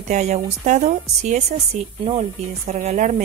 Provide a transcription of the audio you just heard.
Te haya gustado. Si es así, no olvides regalarme